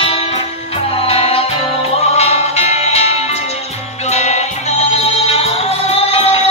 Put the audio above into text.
Và cô em chừng đôi ta.